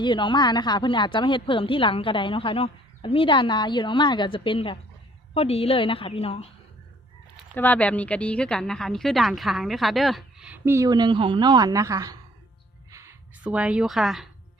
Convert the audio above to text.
ยื่นออกมานะคะเพิ่นอาจจะมาเฮ็ดเพิ่มที่หลังก็ได้เนาะค่ะเนาะมันมีด้านหน้ายื่นออกมาก็จะเป็นแบบพอดีเลยนะคะ พี่น้อง แต่ว่าแบบนี้ก็ดีคือกันนะคะ นี่คือด้านข้างเด้อค่ะ เด้อมีอยู่หนึ่งห้องนอนนะคะ สวยอยู่ค่ะ